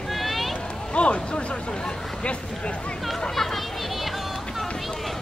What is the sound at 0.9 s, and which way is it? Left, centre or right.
Speech, left.